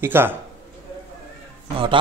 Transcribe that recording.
ఇక.